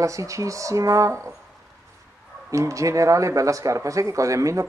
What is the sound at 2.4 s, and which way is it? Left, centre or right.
Speech, right.